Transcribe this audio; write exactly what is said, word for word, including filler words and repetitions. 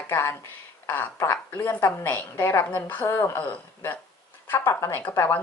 การ ปรับเลื่อนตำแหน่งได้รับเงินเพิ่มเออ ถ้าปรับตำแหน่งก็แปลว่า